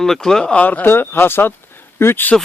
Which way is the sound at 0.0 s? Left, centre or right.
Centre.